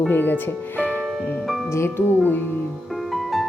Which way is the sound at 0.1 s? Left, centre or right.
Left.